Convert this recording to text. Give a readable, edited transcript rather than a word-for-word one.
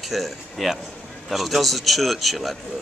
Care. Yeah, that'll She does the Churchill advert.